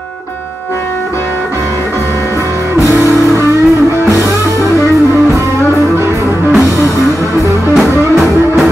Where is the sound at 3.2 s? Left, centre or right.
Right.